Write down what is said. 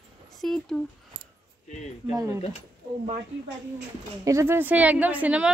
C2 ভালো। এটা তো সেই একদম সিনেমা।